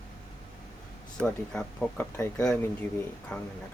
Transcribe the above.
สวัสดีครับ พบกับไทเกอร์มินทีวีอีกครั้งหนึ่งนะ